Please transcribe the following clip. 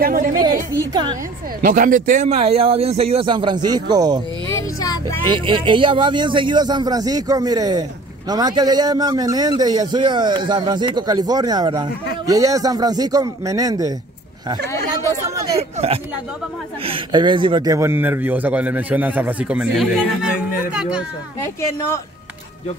De Mequefica. No cambie tema, ella va bien seguido a San Francisco. Ella va bien seguido a San Francisco, mire. Nomás que ella es más Menéndez y el suyo es San Francisco, California, ¿verdad? Y ella es San Francisco Menéndez. Las dos somos de... Las dos vamos a San Francisco. Hay veces porque es nerviosa cuando le mencionan San Francisco Menéndez. Sí, nerviosa. Es que no.